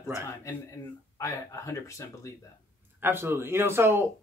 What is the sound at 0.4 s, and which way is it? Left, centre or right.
Speech, left.